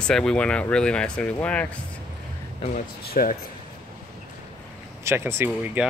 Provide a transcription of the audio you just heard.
Said we went out really nice and relaxed, and let's check and see what we got.